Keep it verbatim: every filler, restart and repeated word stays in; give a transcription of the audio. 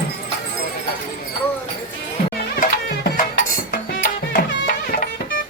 (no speech)